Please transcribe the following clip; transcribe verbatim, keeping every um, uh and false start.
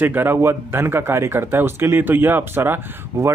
गरा हुआ धन का कार्य करता है, उसके लिए तो यह अप्सरा।